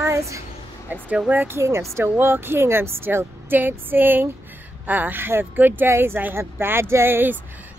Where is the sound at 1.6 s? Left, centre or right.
Right.